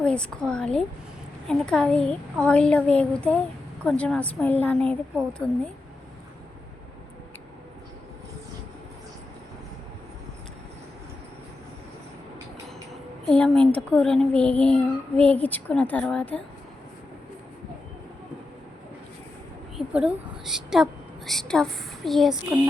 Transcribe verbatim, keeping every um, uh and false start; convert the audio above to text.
వేసుకోవాలి. ఎందుకు అది ఆయిల్లో వేగితే కొంచెం ఆ స్మెల్ అనేది పోతుంది. ఇలా మెంతికూరని వేగి వేగించుకున్న తర్వాత ఇప్పుడు స్టఫ్ స్టఫ్ చేసుకున్న.